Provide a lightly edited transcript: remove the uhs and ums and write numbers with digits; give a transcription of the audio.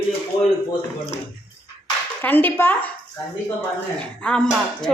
Video கோயிலுக்கு post பண்ணு. கண்டிப்பாக. கண்டிப்பா பண்ணு. ஆமாம்.